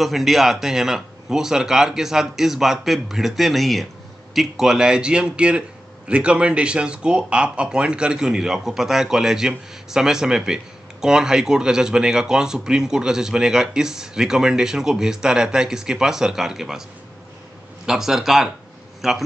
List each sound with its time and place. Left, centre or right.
0.0 s a man's voice: centre
17.8 s a man's voice: centre